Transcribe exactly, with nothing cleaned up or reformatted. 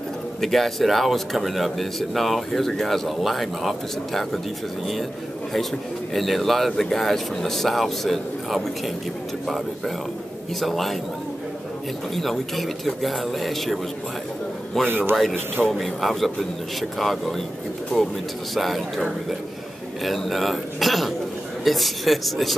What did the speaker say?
The guy said I was coming up, and he said, no, here's a guy's a lineman, offensive tackle, defensive end, high school. And then a lot of the guys from the South said, oh, we can't give it to Bobby Bell. He's a lineman. And, you know, we gave it to a guy last year was black. One of the writers told me, I was up in Chicago, he, he pulled me to the side and told me that. And uh, it's, it's, it's